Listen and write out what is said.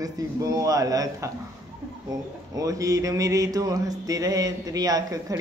नसीबों वाला था। ओ हीर मेरी तू हंसती रहे, तेरी आंख खड़ी।